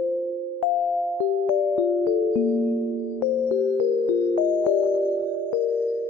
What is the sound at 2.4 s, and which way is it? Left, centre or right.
Music, right.